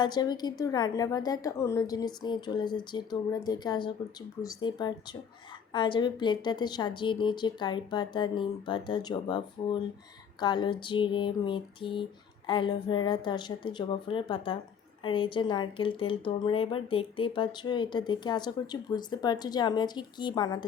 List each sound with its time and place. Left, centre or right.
0.0 s a woman's voice: centre
10.4 s a woman's voice: centre